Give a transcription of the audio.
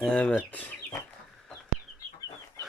Evet.